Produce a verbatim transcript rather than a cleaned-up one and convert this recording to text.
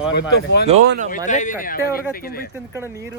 Low, ನಮ್ಮ ಮನೆ ಕಟ್ಟೆವರ್ಗ ತುಂಬೈತೆ ಅನ್ಕಣ ನೀರು.